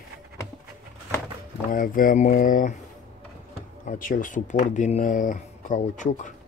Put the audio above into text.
Mai avem acel suport din cauciuc.